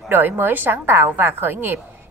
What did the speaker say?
đổi mới sáng tạo và khởi nghiệp.